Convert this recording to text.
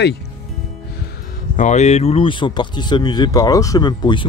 Alors les loulous, ils sont partis s'amuser par là, je sais même pas où ils sont.